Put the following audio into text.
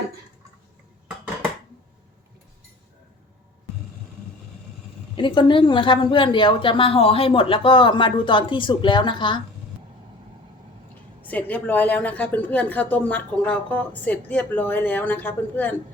อันนี้ก็นึ่งนะคะเพื่อนๆเดี๋ยวจะมาห่อให้หมดแล้วก็มาดูตอนที่สุกแล้วนะคะ เสร็จเรียบร้อยแล้วนะคะเพื่อนๆข้าวต้มมัดของเราก็เสร็จเรียบร้อยแล้วนะคะเพื่อนๆ